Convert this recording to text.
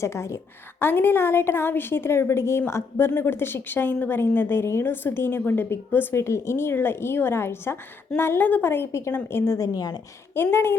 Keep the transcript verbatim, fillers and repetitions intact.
കാര്യം. അങ്ങനെ ലാലേട്ടൻ ആ വിഷയത്തിൽ ഇടപെടുകയും അക്ബറിന് കൊടുത്ത ശിക്ഷ എന്ന് പറയുന്നത് രേണു സുധീനെ കൊണ്ട് ബിഗ് ബോസ് വീട്ടിൽ ഇനിയുള്ള ഈ ഒരാഴ്ച നല്ലത് പറയിപ്പിക്കണം എന്ന് തന്നെയാണ്. എന്താണെങ്കിലും.